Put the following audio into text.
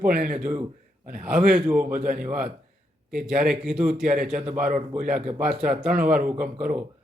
પણ એને જોયું. અને હવે જુઓ મજાની વાત કે જ્યારે કીધું ત્યારે ચંદ બારોટ બોલ્યા કે બાદશાહ, 3 વાર હુકમ કરો.